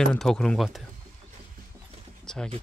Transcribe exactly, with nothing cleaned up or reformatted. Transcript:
더 그런 것 같아요. 자, 이게.